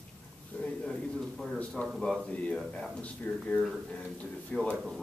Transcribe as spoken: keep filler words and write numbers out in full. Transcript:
Could uh, either of the players talk about the uh, atmosphere here, and did it feel like a